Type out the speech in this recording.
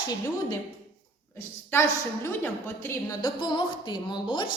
Старшим людям потрібно допомогти молодшим.